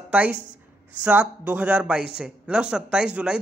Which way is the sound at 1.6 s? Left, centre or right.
Right.